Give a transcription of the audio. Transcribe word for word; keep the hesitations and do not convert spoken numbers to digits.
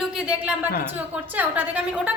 লুকিয়ে দেখলাম বা হ্যাঁ। কিছু করছে, ওটা দেখে আমি ওটা।